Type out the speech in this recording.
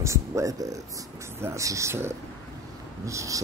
Some whippets, 'cause that's just it.